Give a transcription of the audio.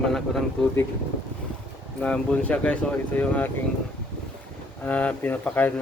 Ako ng tubig. Naambon siya, guys. So ito yung aking pinapakain.